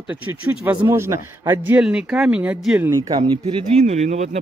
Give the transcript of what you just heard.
Чуть-чуть, возможно, да. Отдельный камень, отдельные камни передвинули, но вот на